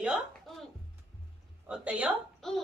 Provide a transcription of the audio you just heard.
요? 응. 어때요? 응.